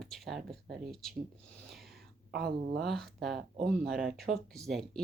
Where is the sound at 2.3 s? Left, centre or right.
Right.